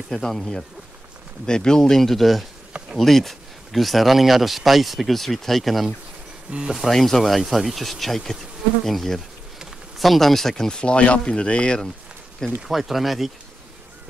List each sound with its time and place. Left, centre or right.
0.1 s speech: centre
1.4 s speech: centre
12.6 s speech: centre